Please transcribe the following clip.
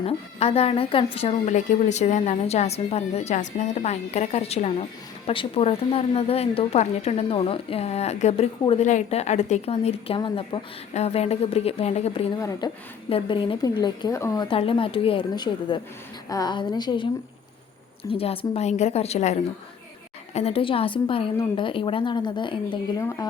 അതാണ് കൺഫെഷൻ റൂമിലേക്ക് വിളിച്ചത് എന്നാണ് ജാസ്മിൻ പറയുന്നത്. ജാസ്മിൻ എന്നിട്ട് ഭയങ്കര കരച്ചിലാണ്. പക്ഷെ പുറത്ത് നടന്നത് എന്തോ പറഞ്ഞിട്ടുണ്ടെന്ന് തോന്നുന്നു. ഗബ്രി കൂടുതലായിട്ട് അടുത്തേക്ക് വന്നിരിക്കാൻ വന്നപ്പോൾ വേണ്ട ഗബ്രി, വേണ്ട ഗബ്രി എന്ന് പറഞ്ഞിട്ട് ഗബ്രീനെ പിന്നിലേക്ക് തള്ളി മാറ്റുകയായിരുന്നു ചെയ്തത്. അതിനുശേഷം ജാസ്മിൻ ഭയങ്കര കരച്ചിലായിരുന്നു. എന്നിട്ട് ജാസ്മിൻ പറയുന്നുണ്ട്, ഇവിടെ നടന്നത് എന്തെങ്കിലും